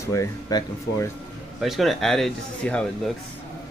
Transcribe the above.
Way back and forth. But I'm just gonna add it just to see how it looks.